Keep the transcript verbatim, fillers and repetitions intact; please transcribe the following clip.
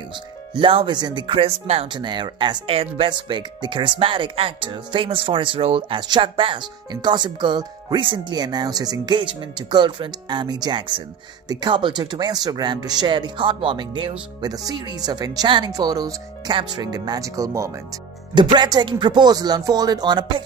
Love is in the crisp mountain air as Ed Westwick, the charismatic actor famous for his role as Chuck Bass in Gossip Girl, recently announced his engagement to girlfriend Amy Jackson. The couple took to Instagram to share the heartwarming news with a series of enchanting photos capturing the magical moment. The breathtaking proposal unfolded on a picture.